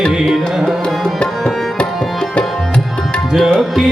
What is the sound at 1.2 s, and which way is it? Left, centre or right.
Tabla, centre.